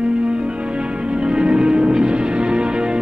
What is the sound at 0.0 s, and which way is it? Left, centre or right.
Music, centre.